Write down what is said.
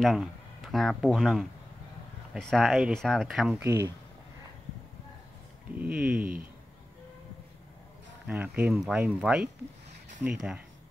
ហ្នឹងផ្ងាពោះហ្នឹងដោយសារអីដោយសារតែខំគេអីអាគេមិនវាយមិនវាយនេះតា។